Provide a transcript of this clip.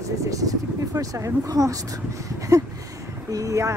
Fazer exercício eu tenho que me forçar, eu não gosto. E